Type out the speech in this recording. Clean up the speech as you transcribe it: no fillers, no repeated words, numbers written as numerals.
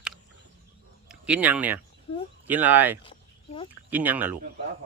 กินยังเนี่ย กินอะไร กินยังนะลูก